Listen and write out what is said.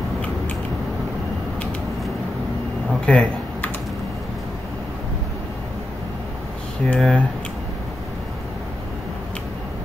Okay. Here.